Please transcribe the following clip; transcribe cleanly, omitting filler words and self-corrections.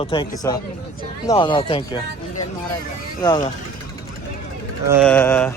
Thank you, sir. No, thank you. Indian Maharaja. No.